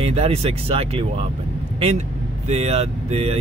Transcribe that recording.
And that is exactly what happened. And the